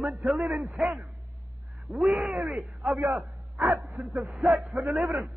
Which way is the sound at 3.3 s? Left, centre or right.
Right.